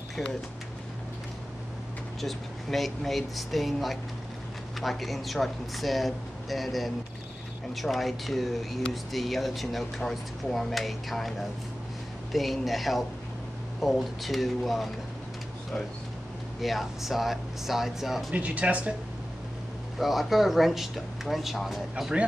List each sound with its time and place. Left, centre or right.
2.2 s speech: centre
16.6 s speech: centre
18.3 s speech: right
20.0 s speech: centre